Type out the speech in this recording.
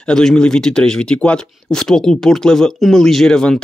A 2023-24, o Futebol Clube Porto leva uma ligeira vantagem.